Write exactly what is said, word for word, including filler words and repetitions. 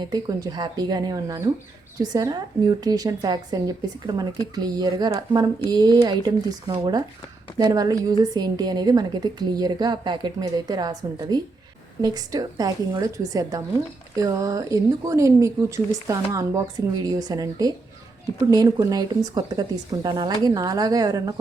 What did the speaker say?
అయితే కొంచెం హ్యాపీగానే ఉన్నాను. చూసారా, న్యూట్రిషన్ ఫ్యాక్ట్స్ అని చెప్పేసి ఇక్కడ మనకి క్లియర్గా మనం ఏ ఐటెం తీసుకున్నా కూడా దానివల్ల యూజెస్ ఏంటి అనేది మనకైతే క్లియర్గా ఆ ప్యాకెట్ మీద అయితే రాసి ఉంటుంది. నెక్స్ట్ ప్యాకింగ్ కూడా చూసేద్దాము. ఎందుకు నేను మీకు చూపిస్తాను అన్బాక్సింగ్ వీడియోస్ అని అంటే, ఇప్పుడు నేను కొన్ని ఐటమ్స్ కొత్తగా తీసుకుంటాను, అలాగే నాలాగా ఎవరైనా.